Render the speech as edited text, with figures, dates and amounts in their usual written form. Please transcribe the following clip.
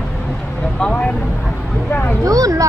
Jun.